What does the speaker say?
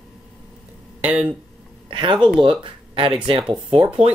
And have a look at example 4.1.